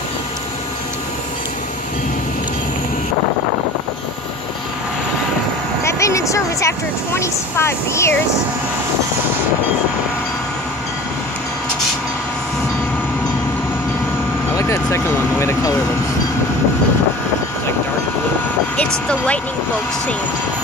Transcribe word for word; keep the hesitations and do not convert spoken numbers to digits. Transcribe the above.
That been in service after twenty-five years. I like that second one, the way the color looks. It's like dark blue. It's the lightning bolt scene.